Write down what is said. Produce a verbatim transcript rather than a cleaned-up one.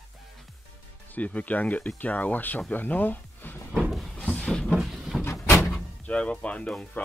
See if we can get the car washed up, you know. Drive up and down from.